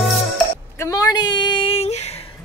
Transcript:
Good morning.